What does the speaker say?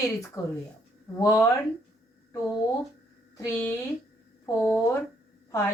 बेरीज करूया. 1, 2, 3, 4, 5.